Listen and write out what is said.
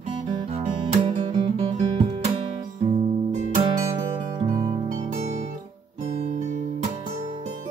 (no speech)